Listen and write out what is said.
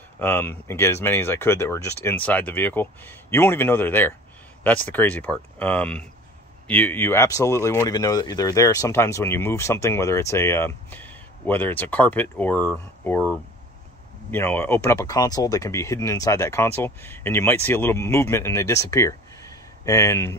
And get as many as I could that were just inside the vehicle. You won't even know they're there. That's the crazy part. You absolutely won't even know that they're there. Sometimes when you move something, whether it's a carpet or open up a console, they can be hidden inside that console, and you might see a little movement and they disappear. And